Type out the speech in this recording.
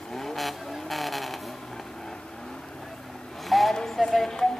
Allez, ça va être long.